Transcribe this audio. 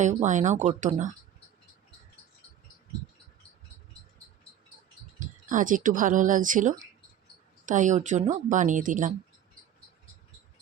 বায়নাও করতো না। আজ একটু ভালো লাগছিল, তাই ওর জন্য বানিয়ে দিলাম।